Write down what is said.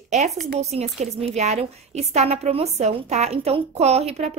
Essas bolsinhas que eles me enviaram está na promoção, tá? Então corre pra